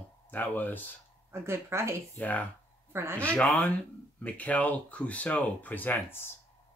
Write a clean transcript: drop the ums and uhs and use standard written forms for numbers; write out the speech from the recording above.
That was a good price. Yeah. For an IMAX? Jean-Michel Cousseau presents.